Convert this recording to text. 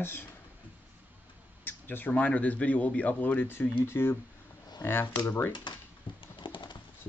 Just a reminder, this video will be uploaded to YouTube after the break, so